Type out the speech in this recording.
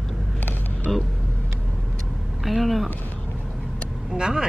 Oh, I don't know. Nice.